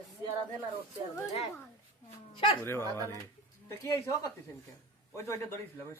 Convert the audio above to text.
চেহারা দেন আর ওর চেহারা দেন এক। ওরে বাবা রে। তো কি এই সব করতেছেন কেন? ওই যে ওইটা ধরেছিলাম।